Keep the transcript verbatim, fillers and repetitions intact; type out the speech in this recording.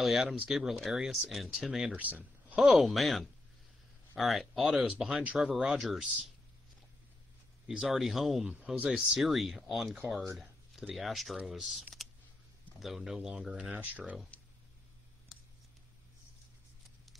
Adams, Gabriel Arias, and Tim Anderson. Oh, man. All right, autos behind Trevor Rogers. He's already home. Jose Siri on card to the Astros, though no longer an Astro.